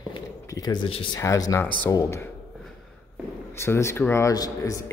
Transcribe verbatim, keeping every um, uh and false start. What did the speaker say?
because it just has not sold. So this garage is